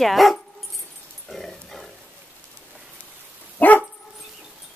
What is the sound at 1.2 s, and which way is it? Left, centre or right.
Dog, centre.